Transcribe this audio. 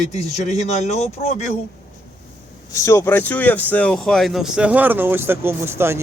Тисяч оригінального пробігу. Все працює, все охайно, все гарно. Ось в такому стані.